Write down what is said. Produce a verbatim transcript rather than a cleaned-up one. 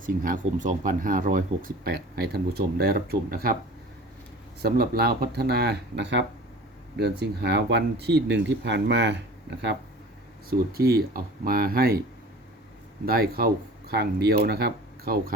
สิงหาคม สองพันห้าร้อยหกสิบแปด ให้ท่านผู้ชมได้รับชมนะครับ สำหรับลาวพัฒนานะครับ เดือนสิงหาวันที่หนึ่งที่ผ่านมานะครับ สูตรที่เอามาให้ ได้เข้าข้างเดียวนะครับ เข้า